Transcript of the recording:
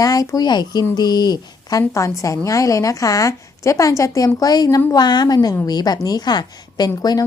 ได้ผู้ใหญ่กินดี ขั้นตอนแสนง่ายเลยนะคะ เจ๊ปานจะเตรียมกล้วยน้ำว้ามา1หวีแบบนี้ค่ะ เป็นกล้วยน้ำ